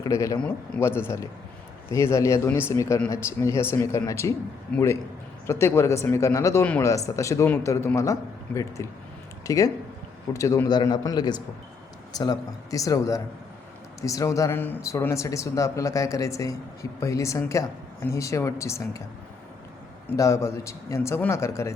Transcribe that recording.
इकडे गेल्यामुळं वजा झाले. तर हे झाले या दोन्ही समीकरणाची, म्हणजे ह्या समीकरणाची मुळे. प्रत्येक वर्ग समीकरणाला दोन मुळं असतात. असे दोन उत्तरं तुम्हाला भेटतील. ठीक आहे, पुढचे दोन उदाहरण आपण लगेच पाहू. चला पहा तिसरं उदाहरण. तिसरं उदाहरण सोडवण्यासाठी सुद्धा आपल्याला काय करायचं आहे? ही पहिली संख्या आणि ही शेवटची संख्या डाव्या बाजूची, यांचा गुणाकार करायचा.